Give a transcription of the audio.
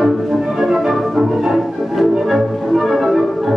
(no speech)